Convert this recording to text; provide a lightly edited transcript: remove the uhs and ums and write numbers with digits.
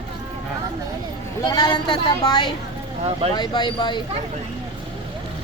உலகநாதன் தாத்தா, பாய். பாய் பாய் பாய்.